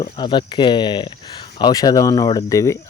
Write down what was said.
ಅದಕ್ಕೆ ಔಷಧವನ್ನು ಹೊಡೆದಿದ್ದೀವಿ.